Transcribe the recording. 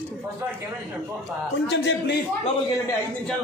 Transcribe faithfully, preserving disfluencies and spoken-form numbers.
కొంచెం సేపు ప్లీజ్ లోపలికి వెళ్ళండి, ఐదు నిమిషాలు.